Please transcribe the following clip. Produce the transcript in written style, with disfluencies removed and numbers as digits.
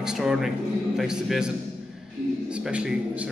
Extraordinary place to visit, especially.